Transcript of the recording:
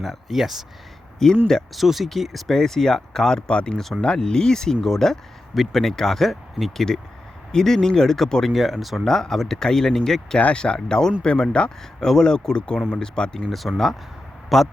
S, இந்த Suzuki Spacia car பார்த்தீங்கன்னு சொன்னால் லீசிங்கோட விற்பனைக்காக நிற்கிது. இது நீங்கள் எடுக்க போகிறீங்கன்னு சொன்னால் அவர்கிட்ட கையில் நீங்கள் கேஷாக டவுன் பேமெண்ட்டாக எவ்வளோ கொடுக்கணும்னு பார்த்தீங்கன்னு சொன்னால்.